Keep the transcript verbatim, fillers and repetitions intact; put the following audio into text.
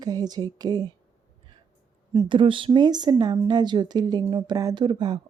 કહે છે કે ધૃષ્મેશ નામના જ્યોતિર્લિંગનો પ્રાદુર્ભાવ.